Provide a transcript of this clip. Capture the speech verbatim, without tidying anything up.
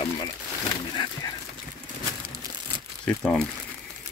Tämmönen, en minä tiedä. Sitten on.